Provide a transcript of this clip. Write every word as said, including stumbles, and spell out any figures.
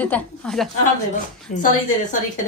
आजा। दे बस सरी दे दे, सरी।